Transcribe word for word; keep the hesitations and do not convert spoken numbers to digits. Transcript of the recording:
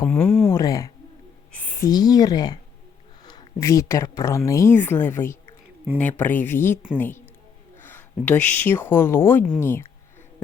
Хмуре, сіре, вітер пронизливий, непривітний, дощі холодні.